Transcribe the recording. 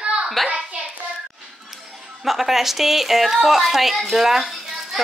Bye! Bon, donc on a acheté trois pains blancs.